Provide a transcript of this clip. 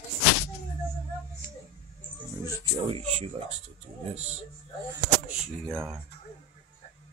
There's Jody. She likes to do this. She